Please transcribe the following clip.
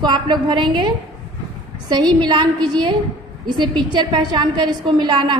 को आप लोग भरेंगे। सही मिलान कीजिए, इसे पिक्चर पहचान कर इसको मिलाना।